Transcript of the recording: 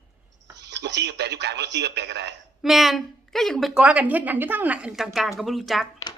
มัน4กับ8อยู่กลางมัน4กับ8ก็ได้ แม่นก็ยังไปกอกันเฮ็ดหยังอยู่ทางนั้นกลางๆก็บ่รู้จัก